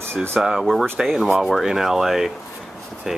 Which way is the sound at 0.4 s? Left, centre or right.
Centre.